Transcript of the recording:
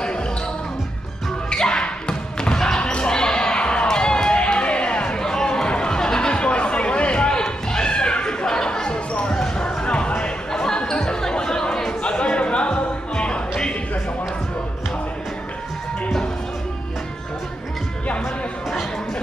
Yeah, I'm running.